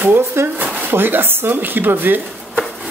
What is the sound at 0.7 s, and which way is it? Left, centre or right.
Speech, right.